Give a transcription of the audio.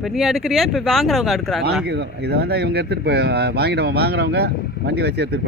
இப்போ நீ அடுக்கிறியா? இப்போ வாங்குறவங்க அடுக்குறாங்க? வாங்கி இதை வந்து இவங்க எடுத்துகிட்டு போய் வாங்குறவங்க வண்டி வச்சு எடுத்துகிட்டு.